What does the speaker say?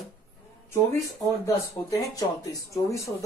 24 और 10 होते हैं 34, 24 और